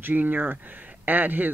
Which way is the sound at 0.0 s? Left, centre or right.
Right.